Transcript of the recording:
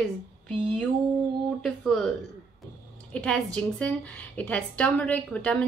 Is beautiful. It has ginseng, it has turmeric, vitamin.